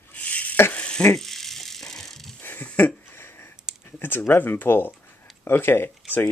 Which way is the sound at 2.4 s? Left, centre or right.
Left.